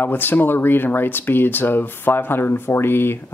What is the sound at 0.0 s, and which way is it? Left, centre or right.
Speech, left.